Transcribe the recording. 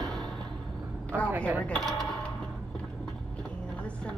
Okay, we're good. Okay, listen.